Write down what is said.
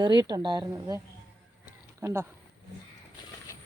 കയറിയിട്ടുണ്ടായിരുന്നത് കണ്ടോ.